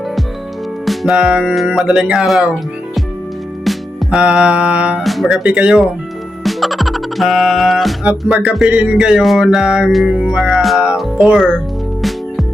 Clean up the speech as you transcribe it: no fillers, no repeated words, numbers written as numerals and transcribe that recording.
Ng madaling araw. Magkape kayo. At magkape din kayo ng mga 4.